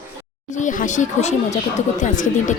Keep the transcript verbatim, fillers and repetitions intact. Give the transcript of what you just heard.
হাসি খুশি মজা করতে করতে আজকের দিনটা।